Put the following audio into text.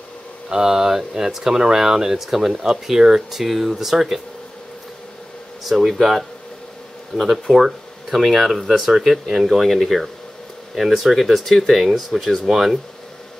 And it's coming around and it's coming up here to the circuit. So we've got another port coming out of the circuit and going into here. And the circuit does two things, which is one,